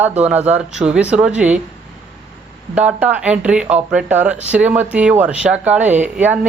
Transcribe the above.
2024 रोजी data entry operator Shrimati वर्षा काळे यांनी.